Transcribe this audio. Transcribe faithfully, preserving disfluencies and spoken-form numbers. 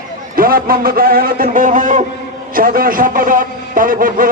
জনাব মোহাম্মদ রায়হানুদ্দিন বুলবুল, সাধারণ সম্পাদক, তালেপুর।